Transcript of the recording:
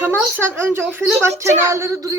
Tamam, sen önce o file bak, kenarları duruyor.